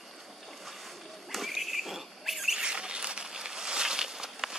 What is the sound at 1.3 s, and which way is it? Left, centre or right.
Rodents, centre.